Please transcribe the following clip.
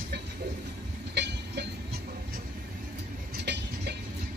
(no speech)